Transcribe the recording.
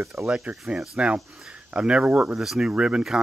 Electric fence. Now, I've never worked with this new ribbon.